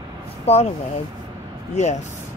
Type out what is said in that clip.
Spiderweb, yes.